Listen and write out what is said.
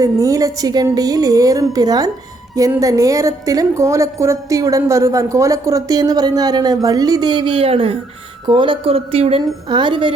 നീലച്ചികണ്ടിയിൽ ഏറും പിറാൻ എந்த നേരത്തിലും കോലക്കുറത്തിയുടൻ വരുവാൻ. കോലക്കുറത്തി എന്ന് പറയുന്ന ആരാണ്? വള്ളിദേവിയാണ്. കോലക്കുറത്തിയുടൻ ആര് വരും?